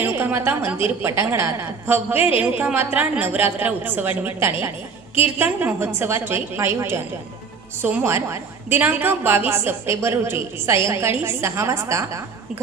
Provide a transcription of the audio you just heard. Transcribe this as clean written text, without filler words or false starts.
रेणुकामाता मंदिर पटांगणात भव्य रेणुकामाता नवरात्र उत्सवानिमित्ताने कीर्तन महोत्सवाचे आयोजन सोमवार दिनांक 22 सप्टेंबर रोजी सायंकाळी 6 वाजता.